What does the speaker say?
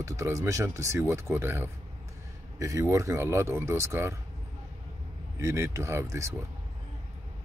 To transmission to see what code I have. If you're working a lot on those cars, you need to have this one.